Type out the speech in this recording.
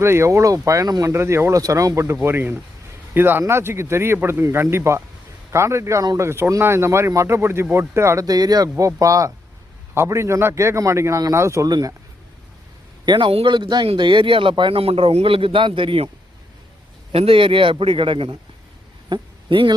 எவ்வளோ பயணம் பண்ணுறது, எவ்வளோ சிரமப்பட்டு போகிறீங்கன்னு இதை அண்ணாச்சிக்கு தெரியப்படுத்துங்க. கண்டிப்பாக கான்ட்ராக்ட்காரவங்களுக்கு சொன்னால் இந்த மாதிரி மட்டப்படுத்தி போட்டு அடுத்த ஏரியாவுக்கு போப்பா அப்படின்னு சொன்னால் கேட்க மாட்டேங்கிறாங்கன்னாவது சொல்லுங்கள். ஏன்னா உங்களுக்கு தான் இந்த ஏரியாவில் பயணம் பண்ணுற உங்களுக்கு தான் தெரியும் எந்த ஏரியா எப்படி கிடக்குன்னு. நீங்கள்.